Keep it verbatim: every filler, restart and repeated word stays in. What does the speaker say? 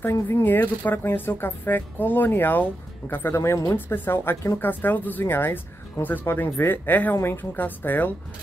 Está em Vinhedo para conhecer o Café Colonial, um café da manhã muito especial aqui no Castelo dos Vinhais. Como vocês podem ver, é realmente um castelo.